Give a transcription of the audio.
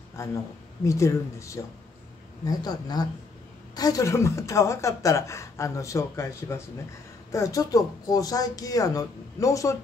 見てるんですよ。何やったな、タイトルまた分かったら紹介しますね。だからちょっとこう最近脳卒